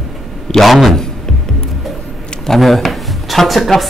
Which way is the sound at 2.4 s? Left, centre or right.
Centre.